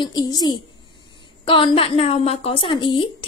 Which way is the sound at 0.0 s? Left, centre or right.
Centre.